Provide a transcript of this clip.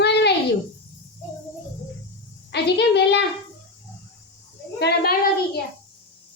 હલવાઈ ગયું? આજે કેમ વહેલા 12:30 વાગી ગયા?